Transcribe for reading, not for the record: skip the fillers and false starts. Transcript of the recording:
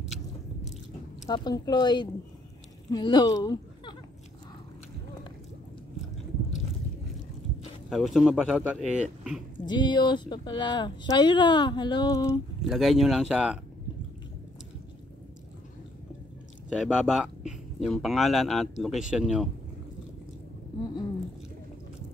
Papang Cloyd. Hello. Sa gusto mapashoutout eh, Gios pa pala. Shaira, hello. Ilagay nyo lang sa ibaba yung pangalan at location nyo.